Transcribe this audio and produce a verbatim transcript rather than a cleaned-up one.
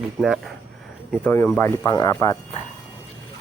Gitna. Ito yung bali pang-apat.